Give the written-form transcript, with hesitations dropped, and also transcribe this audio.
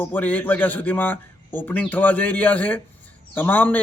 બપોરે 1 વાગ્યા સુધીમાં ઓપનિંગ થવા જઈ રહ્યા છે. તમામને.